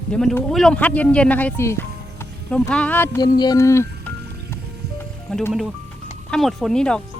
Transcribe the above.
เดี๋ยวมันดูอุ้ยลมพัดเย็นๆนะคะ FC ลมพัดเย็นๆมาดูมาดู ถ้าหมดฝนนี่ดอก